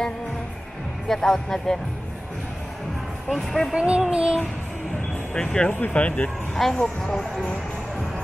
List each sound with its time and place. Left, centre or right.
1.0 s speech: centre
3.3 s speech: centre
3.7 s child singing: centre
4.1 s music: centre
5.3 s speech: centre
5.8 s speech: left
6.5 s speech: centre